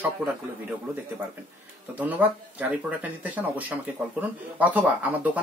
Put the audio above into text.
সব প্রোডাক্টগুলো ভিডিওগুলো দেখতে পারবেন। তো ধন্যবাদ। যারা এই প্রোডাক্টটা নিতে চান অবশ্যই আমাকে কল করুন, অথবা আমার দোকান।